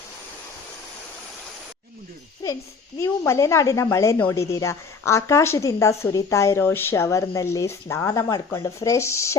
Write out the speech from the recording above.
Friends, ನೀವು ಮಲೆನಾಡಿನ ಮಳೆ ನೋಡಿದ್ದೀರಾ? ಆಕಾಶದಿಂದ ಸುರಿತಾ ಇರೋ ಶವರ್ನಲ್ಲಿ ಸ್ನಾನ ಮಾಡಿಕೊಂಡು ಫ್ರೆಶ್.